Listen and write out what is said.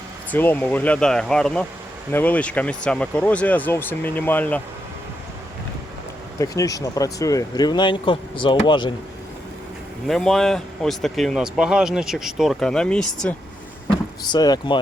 В цілому виглядає гарно. Невеличка місцями корозія, зовсім мінімальна. Технічно працює рівненько, зауважень немає. Ось такий у нас багажничок, шторка на місці. Все як має.